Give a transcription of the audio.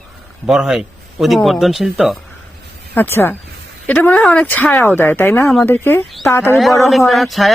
বড় হয়, অধিক বর্ধনশীল তো। আচ্ছা, এটা মনে হয় অনেক ছায়াও দেয়, তাই না? আমাদেরকে তাড়াতাড়ি বড় হয়। ছায়া।